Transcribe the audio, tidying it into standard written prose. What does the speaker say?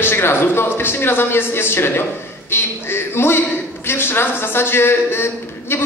Pierwszych razów, no z pierwszymi razami jest średnio. I mój pierwszy raz w zasadzie nie był